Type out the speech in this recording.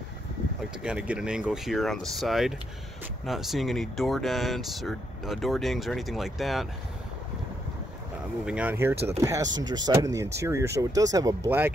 I like to kind of get an angle here on the side. Not seeing any door dents or door dings or anything like that. Moving on here to the passenger side in the interior. So it does have a black